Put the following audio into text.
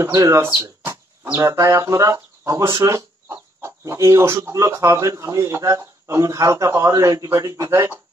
হয়ে যাচ্ছে। তাই আপনারা অবশ্যই এই ওষুধগুলো খাওয়াবেন। আমি এটা হালকা পাওয়ারের অ্যান্টিবায়োটিক বিধায়।